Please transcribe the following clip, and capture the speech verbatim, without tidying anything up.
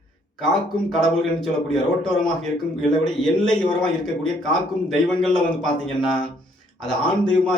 காக்கும் கடவுள்கள்னு சொல்லக்கூடிய ரோட்டோரமாக இருக்கும் இல்லை விட எல்லையோரமாக இருக்கக்கூடிய காக்கும் தெய்வங்களில் வந்து பார்த்தீங்கன்னா அது ஆண் தெய்வமாக.